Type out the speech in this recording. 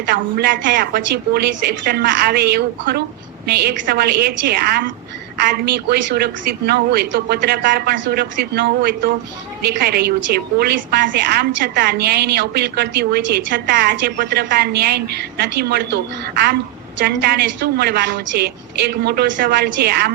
હુમલા થયા પછી પોલીસ એક્શનમાં આવે એવું ખરું ને? એક સવાલ એ છે, આમ આદમી કોઈ સુરક્ષિત ન હોય તો પત્રકાર પણ સુરક્ષિત ન હોય તો દેખાઈ રહ્યું છે. પોલીસ પાસે આમ છતાં ન્યાયની અપીલ કરતી હોય છે, છતાં આજે પત્રકાર ન્યાય નથી મળતો. આમ જનતાને શું મળવાનું છે? એક મોટો સવાલ છે. આમ.